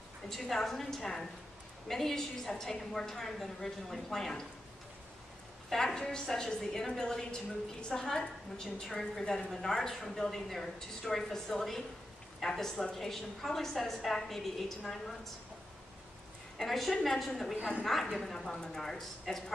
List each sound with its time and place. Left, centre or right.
0.3 s a woman's voice: centre
5.7 s a woman's voice: centre
16.5 s a woman's voice: centre